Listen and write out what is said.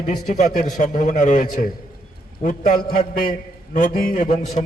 বৃষ্টিপাতের সম্ভাবনা রয়েছে। উত্তাল থাকবে নদী এবং।